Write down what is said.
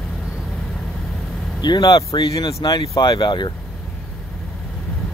You're not freezing. It's 95 out here.